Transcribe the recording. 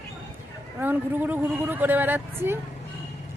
আমরা এখন ঘুরু ঘুরু ঘুরু ঘুরু করে বেড়াচ্ছি।